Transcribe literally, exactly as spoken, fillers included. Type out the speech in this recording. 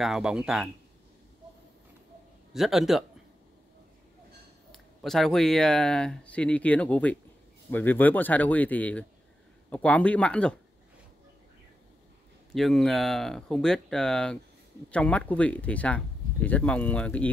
Cao bóng tàn, rất ấn tượng. Bonsai Đức Huy xin ý kiến của quý vị, bởi vì với bonsai Đức Huy thì nó quá mỹ mãn rồi. Nhưng không biết trong mắt quý vị thì sao, thì rất mong cái ý.